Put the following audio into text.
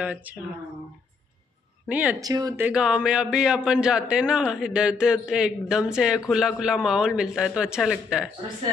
अच्छा। नहीं, अच्छे होते गांव में। अभी अपन जाते हैं ना इधर तो एकदम से खुला खुला माहौल मिलता है तो अच्छा लगता है।